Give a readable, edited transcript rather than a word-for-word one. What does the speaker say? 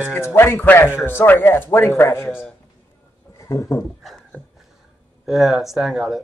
It's Wedding Crashers. Sorry, yeah, it's Wedding Crashers. Yeah, Stan got it.